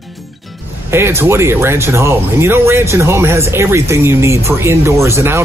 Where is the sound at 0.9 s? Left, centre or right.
Centre.